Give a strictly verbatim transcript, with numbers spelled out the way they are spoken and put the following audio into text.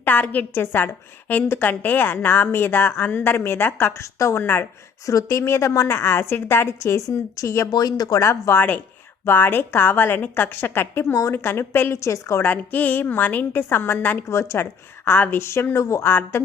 Target చేశాడు. ఎందుకంటే నా మీద అందరి మీద కక్షతో ఉన్నాడు. శృతి మీద మొన్న యాసిడ్ దాడి చేసి చెయ్యబోయింది కూడా వాడే. వాడే కావాలని కక్ష కట్టి మౌనికను పెళ్లి చేసుకోవడానికి మన ఇంటి సంబంధానికి వచ్చాడు. ఆ విషయం నువ్వు అర్థం.